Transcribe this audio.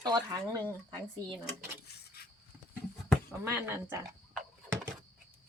ต่อถังหนึ่งถังสีนะ ประมาณนั้นจ้ะ